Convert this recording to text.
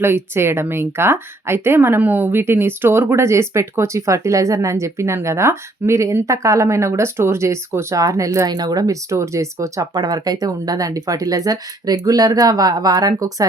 ఇచ్చేయడమే ఇంకా. అయితే మనము వీటిని స్టోర్ కూడా చేసి పెట్టుకోవచ్చు ఈ ఫర్టిలైజర్ని అని చెప్పినాను కదా! మీరు ఎంత కాలమైనా కూడా స్టోర్ చేసుకోవచ్చు. 6 నెలలు అయినా కూడా మీరు స్టోర్ చేసుకోవచ్చు. అప్పటి వరకైతే ఉండదండి ఫర్టిలైజర్. రెగ్యులర్గా వారానికి ఒకసారి.